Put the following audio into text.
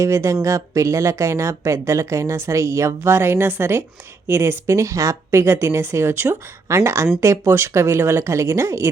విధంగా పిల్లలకైనా పెద్దలకైనా సరే ఎవరైనా సరే ఈ రెసిపీని హ్యాపీగా తినేసేయచ్చు. అండ్ అంతే పోషక విలువలు కలిగిన ఈ